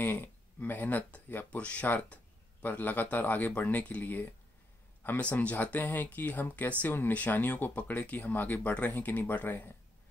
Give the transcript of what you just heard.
मेहनत या पुरुषार्थ पर लगातार आगे बढ़ने के लिए हमें समझाते हैं कि हम कैसे उन निशानियों को पकड़े कि हम आगे बढ़ रहे हैं कि नहीं बढ़ रहे हैं।